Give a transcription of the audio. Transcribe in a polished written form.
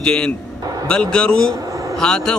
Jeen. Bal garuu haa.